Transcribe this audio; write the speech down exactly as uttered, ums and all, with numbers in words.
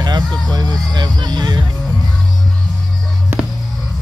Have to play this every year.